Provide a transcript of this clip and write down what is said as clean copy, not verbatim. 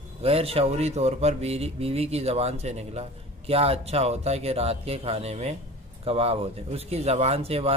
गैर शऊरी तौर पर बीवी की ज़बान से निकला, क्या अच्छा होता कि रात के खाने में कबाब होते। उसकी ज़बान से।